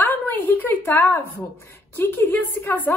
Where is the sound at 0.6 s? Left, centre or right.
Left.